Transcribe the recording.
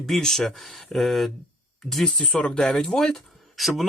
Більше 249 вольт, щоб воно